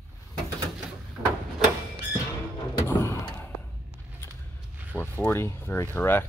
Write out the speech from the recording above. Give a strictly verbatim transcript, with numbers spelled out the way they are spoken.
four forty, very correct.